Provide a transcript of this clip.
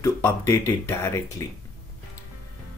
to update it directly.